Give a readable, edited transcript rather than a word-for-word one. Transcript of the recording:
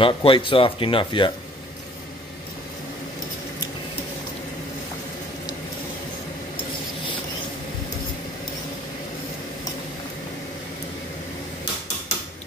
Not quite soft enough yet.